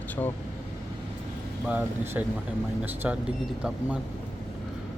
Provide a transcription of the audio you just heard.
6. બહારની સાઈડમાં છે -4 ડિગ્રી તાપમાન.